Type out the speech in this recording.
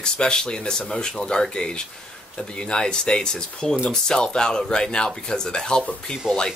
Especially in this emotional dark age that the United States is pulling themselves out of right now because of the help of people like